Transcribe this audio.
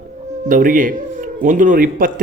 ದವರಿಗೆ 120.